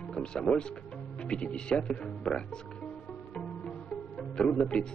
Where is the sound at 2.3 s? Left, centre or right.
Centre.